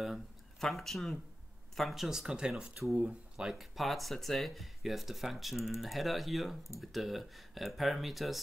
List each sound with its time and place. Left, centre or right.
0.6 s speech: centre; by 3.2 s right
3.3 s speech: centre